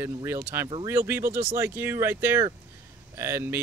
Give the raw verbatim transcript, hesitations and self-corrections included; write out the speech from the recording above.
In real time for real people just like you right there and me.